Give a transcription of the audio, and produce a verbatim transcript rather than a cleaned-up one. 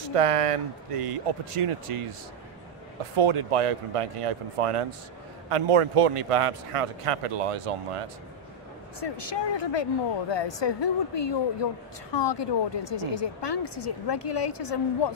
Understand the opportunities afforded by open banking, open finance, and more importantly, perhaps, how to capitalize on that. So share a little bit more though. So who would be your, your target audience? Is, mm. is it banks? Is it regulators? And what